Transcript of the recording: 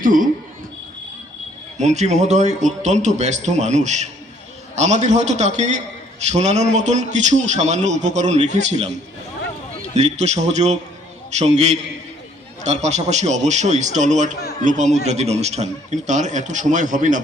কিন্তু মন্ত্রী মহোদয় অত্যন্ত ব্যস্ত মানুষ, আমাদের হয়তো তাকে শোনানোর মতন কিছু সামান্য উপকরণ রেখেছিলাম, নৃত্য সহযোগ, সঙ্গীত, তার পাশাপাশি অবশ্যই স্টলওয়ার্ট লোপামুদ্রাদির অনুষ্ঠান, কিন্তু তার এত সময় হবে না।